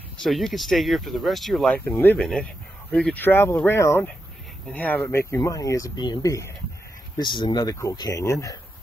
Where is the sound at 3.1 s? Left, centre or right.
Left.